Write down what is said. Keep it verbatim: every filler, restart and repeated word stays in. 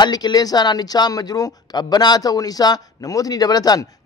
Haalli qilleensaa naannichaa amma jiru qabbanaa ta'uun isaa namootni dabalataan.